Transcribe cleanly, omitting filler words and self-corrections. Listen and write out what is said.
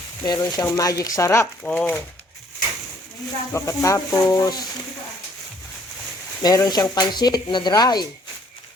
Meron siyang Magic Sarap. Oh. Pagkatapos, meron siyang pansit na dry.